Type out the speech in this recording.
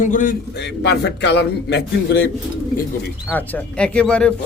করি, perfect colour matching করে এই করি। আচ্ছা, একেবারে।